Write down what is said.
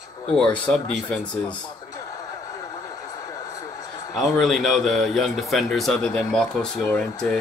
Ooh, our sub defenses. I don't really know the young defenders other than Marcos Llorente.